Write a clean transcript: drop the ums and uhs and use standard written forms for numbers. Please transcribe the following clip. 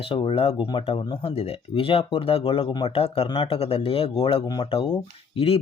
ವ್ಯಾಸವುಳ್ಳ ಗುಮ್ಮಟವನ್ನು ಹೊಂದಿದೆ. ವಿಜಯಪುರದ ಗೋಲಗುಮ್ಮಟ ಕರ್ನಾಟಕದಲ್ಲಿಯೇ ಗೋಳಗುಮ್ಮಟವು ಇಡೀ.